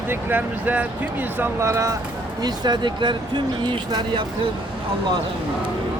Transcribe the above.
Sevdiklerimize, tüm insanlara istedikleri tüm iyi işleri yaptır Allah'ım.